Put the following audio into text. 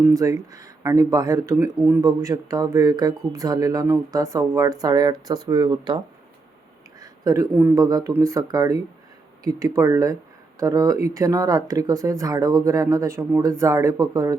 जाईल. आणि बाहेर तुम्ही ऊन बघू शकता. वेळ काय खूप झालेला नव्हता, 8:15 8:30चाच वेळ होता. तरी ऊन बघा तुम्ही सकाळी किती पडलंय. तर इथे ना रात्री कसं आहे, झाडं वगैरे आहे ना, त्याच्यामुळे जाडे पकड.